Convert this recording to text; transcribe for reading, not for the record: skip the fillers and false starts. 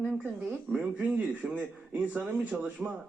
Mümkün değil. Mümkün değil. Şimdi insanın bir çalışma